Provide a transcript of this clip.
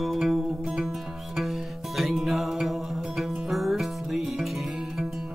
Think not of earthly kings.